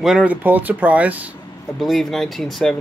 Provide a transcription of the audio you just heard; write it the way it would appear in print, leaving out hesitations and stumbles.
Winner of the Pulitzer Prize, I believe 1970.